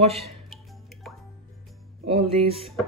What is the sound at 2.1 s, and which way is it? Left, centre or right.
Speech, centre.